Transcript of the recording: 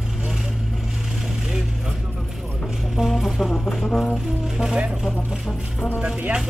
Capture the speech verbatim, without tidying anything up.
Sí, ahorita un ratito. Bueno,